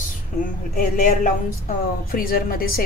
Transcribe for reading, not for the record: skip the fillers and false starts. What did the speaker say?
Layer लावून फ्रीजरमध्ये save.